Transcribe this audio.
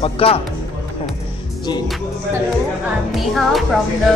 पक्का जी। Hello, I'm Neha from the